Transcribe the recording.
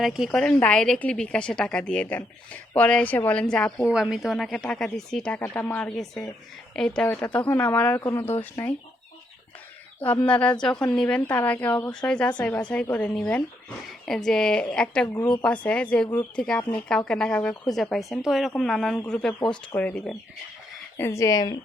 কি করেন, ডাইরেক্টলি বিকাশে টাকা দিয়ে দেন। পরে এসে বলেন যে আপু আমি তো ওনাকে টাকা দিছি, টাকাটা মার গেছে, এটা ওটা, তখন আমার আর কোনো দোষ নাই। তো আপনারা যখন নেবেন তার আগে অবশ্যই যাচাই বাছাই করে নেবেন যে একটা গ্রুপ আছে, যে গ্রুপ থেকে আপনি কাউকে না কাউকে খুঁজে পাইছেন, তো এরকম নানান গ্রুপে পোস্ট করে দিবেন যে।